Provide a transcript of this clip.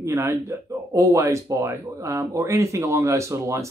You know, always buy, or anything along those sort of lines.